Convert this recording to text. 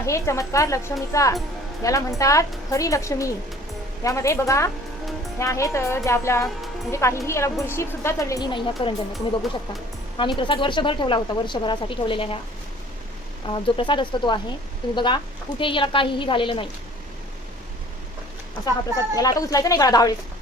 आहे चमत्कार लक्ष्मीचा, याला म्हणतात खरी लक्ष्मी. यामध्ये बघा, ह्या आहेत ज्या आपल्या म्हणजे काहीही याला बुरशी सुद्धा चढलेली नाही ह्या करंज्यांना, तुम्ही बघू शकता. आम्ही प्रसाद वर्षभर ठेवला होता, वर्षभरासाठी ठेवलेल्या ह्या जो प्रसाद असतो तो आहे. तुम्ही बघा, कुठेही याला काहीही झालेलं नाही. असा हा प्रसाद, याला आता उचलायचा नाही बाळा 10 वेळेस.